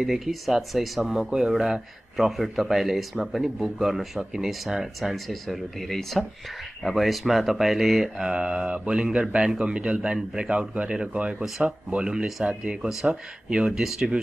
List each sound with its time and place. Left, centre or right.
0.0 s speech: centre
8.2 s speech: centre
13.7 s speech: centre